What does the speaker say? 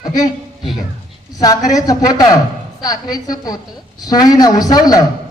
Okay, ठीक आहे. साखरेचं पोत. साखरेचं पोत. सुईनं उसवलं.